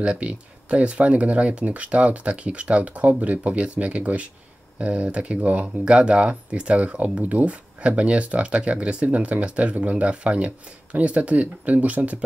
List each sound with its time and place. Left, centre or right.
0.0 s speech: right